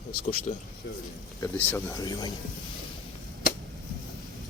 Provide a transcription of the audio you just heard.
Ось коштує 50 гривень.